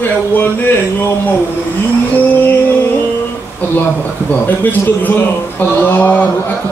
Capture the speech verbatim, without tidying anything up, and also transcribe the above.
Ẹ wọlé ẹ̀yin ọmọ òun yìí mú. Allahu akbar. Ẹgbẹ́ tí tóbi fọlọ́. Allahu akbar.